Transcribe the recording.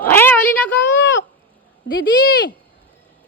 ए ओली नको दीदी.